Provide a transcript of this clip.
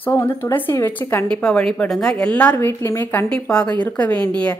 So வந்து துளசியை வச்சு கண்டிப்பாக வழிபடுங்க. எல்லார் வீட்லேயுமே கண்டிப்பாக இருக்க வேண்டிய